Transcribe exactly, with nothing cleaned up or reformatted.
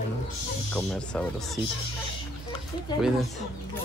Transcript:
A comer sabrosito. Cuídense.